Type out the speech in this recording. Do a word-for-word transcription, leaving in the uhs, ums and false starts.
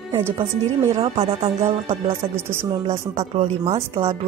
Nah, Jepang sendiri menyerah pada tanggal empat belas Agustus seribu sembilan ratus empat puluh lima setelah